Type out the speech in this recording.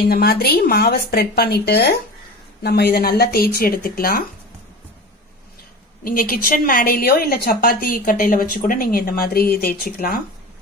இந்த மாதிரி மாவை ஸ்ப்ரெட் பண்ணிட்டு நம்ம இதை நல்லா தேய்ச்சி எடுத்துக்கலாம். நீங்க கிச்சன் மேடையிலயோ இல்ல சப்பாத்தி கட்டையில வச்சு கூட நீங்க இந்த மாதிரி தேய்ச்சிக்கலாம்.